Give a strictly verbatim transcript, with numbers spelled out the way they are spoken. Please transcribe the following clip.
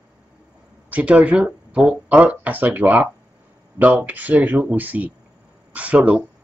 C'est un jeu pour un à cinq joueurs, donc se joue aussi solo.